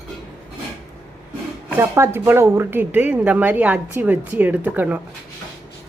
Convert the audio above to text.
சப்பாத்தி போல் உருட்டிட்டு இந்த மாதிரி அச்சு வச்சு எடுத்துக்கணும்.